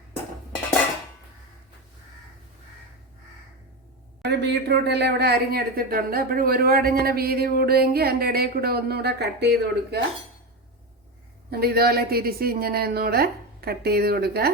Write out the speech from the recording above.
ബീട്രൂട്ടെല്ലാം ഇവിടെ അരിഞ്ഞെടുത്തിട്ടുണ്ട്. അപ്പോൾ ഒരുപാട് ഇങ്ങനെ വീതി കൂടുമെങ്കിൽ അതിന്റെ ഇടയിൽ കൂടെ ഒന്നുകൂടെ കട്ട് ചെയ്ത് കൊടുക്കുക. എന്നിട്ട് ഇതുപോലെ തിരിച്ച് ഇങ്ങനെ ഒന്നുകൂടെ കട്ട് ചെയ്ത് കൊടുക്കുക.